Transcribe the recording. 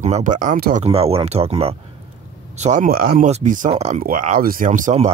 About, but I'm talking about what I'm talking about. So I must be some. Well, obviously I'm somebody.